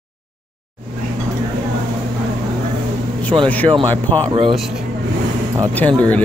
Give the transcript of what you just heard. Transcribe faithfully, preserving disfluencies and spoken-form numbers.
Just want to show my pot roast, how tender it is.